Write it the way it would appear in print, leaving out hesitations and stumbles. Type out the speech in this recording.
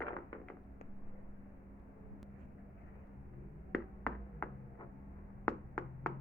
(no speech)